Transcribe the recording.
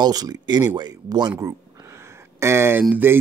Mostly, anyway, one group. And they